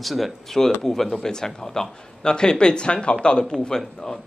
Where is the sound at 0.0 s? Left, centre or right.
Centre.